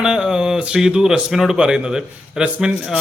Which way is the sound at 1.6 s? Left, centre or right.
Centre.